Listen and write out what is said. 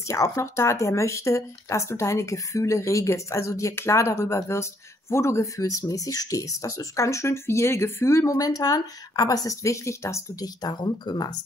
Ja auch noch da, der möchte, dass du deine Gefühle regelst, also dir klar darüber wirst, wo du gefühlsmäßig stehst. Das ist ganz schön viel Gefühl momentan, aber es ist wichtig, dass du dich darum kümmerst.